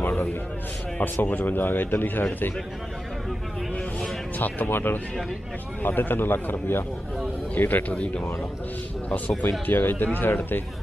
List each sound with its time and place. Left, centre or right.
0.0 s a sound: left
1.2 s a man's voice: left
4.4 s a man's voice: left
9.5 s a man's voice: left